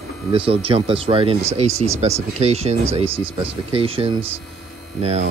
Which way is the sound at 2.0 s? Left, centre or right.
Centre.